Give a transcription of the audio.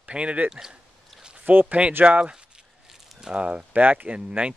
Painted it, full paint job back in